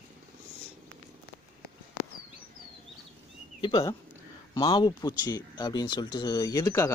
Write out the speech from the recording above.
இப்போ மாவு பூச்சி அப்படின்னு சொல்லிட்டு எதுக்காக